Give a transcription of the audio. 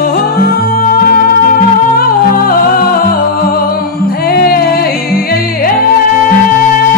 Hey.